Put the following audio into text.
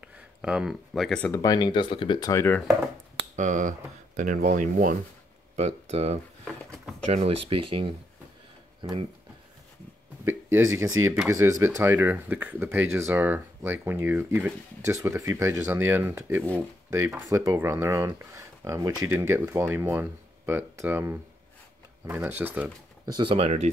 Like I said, the binding does look a bit tighter than in Volume 1, but generally speaking, I mean, as you can see, because it is a bit tighter, the pages are like, when you, even just with a few pages on the end, they flip over on their own, which you didn't get with Volume 1. But I mean, that's just a minor detail.